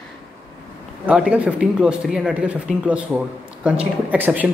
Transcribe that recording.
Article 15 clause 3 and Article 15 clause 4 constitute exception.